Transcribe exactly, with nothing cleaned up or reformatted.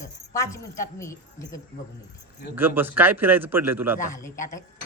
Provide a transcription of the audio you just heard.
पाच मिनिटात मी तिकडे बघून येते. गप बस, काय फिरायचं पडलंय तुला आता? झालं की आता.